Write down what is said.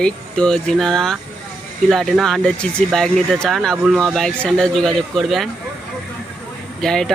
তো যিনারা Platina 100 CC bike নিতে চান, আবুল মা বাইক সেন্টার যোগাযোগ করবেন। গাড়িটা।